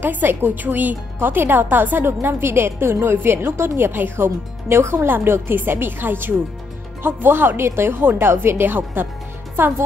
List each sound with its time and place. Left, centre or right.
0.0 s speech: right